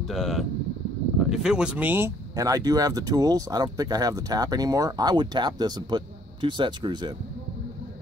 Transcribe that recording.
If it was me, and I do have the tools, I don't think I have the tap anymore, I would tap this and put two set screws in.